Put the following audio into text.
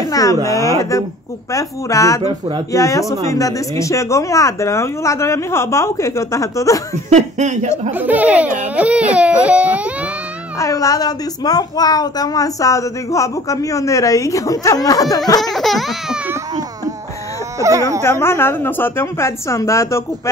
Na merda, com o pé furado. E aí a Sofia ainda disse que chegou um ladrão e o ladrão ia me roubar o quê? Que eu tava toda... Já tava toda pegada. Aí o ladrão disse, mão pro alto, é um assalto. Eu digo, rouba o caminhoneiro aí que eu não tenho nada mais. Eu digo, eu não tenho mais nada não, só tenho um pé de sandália, tô com o pé.